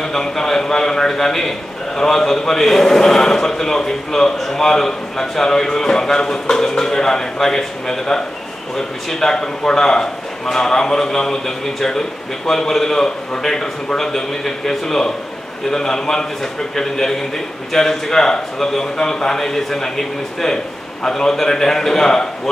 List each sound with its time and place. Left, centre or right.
0.0 s a man's voice: centre
21.0 s a man's voice: centre